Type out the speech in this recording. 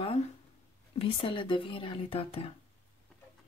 Visele devin realitate.